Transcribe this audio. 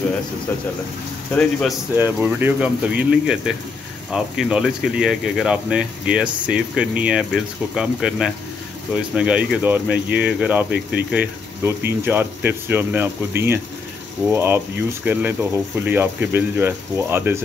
जो है सिलसिला चल रहा है। चलें जी, बस वो वीडियो का हम तवील नहीं कहते, आपकी नॉलेज के लिए है कि अगर आपने गैस सेव करनी है, बिल्स को कम करना है, तो इस महंगाई के दौर में ये अगर आप एक तरीके 2 3 4 टिप्स जो हमने आपको दी हैं वो आप यूज़ कर लें तो होपफुली आपके बिल जो है वो आधे से।